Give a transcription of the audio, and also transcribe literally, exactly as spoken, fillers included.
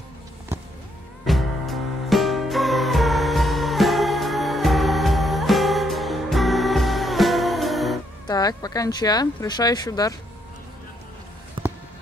Так, пока ничья. Решающий удар.